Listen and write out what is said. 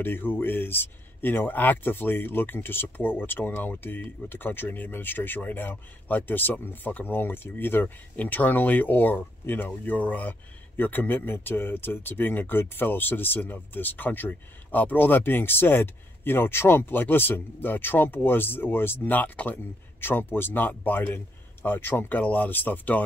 Who is, you know, actively looking to support what's going on with the country and the administration right now, like there's something fucking wrong with you, either internally or, you know, your commitment to being a good fellow citizen of this country. But all that being said, you know, Trump, like, listen, Trump was not Clinton. Trump was not Biden. Trump got a lot of stuff done.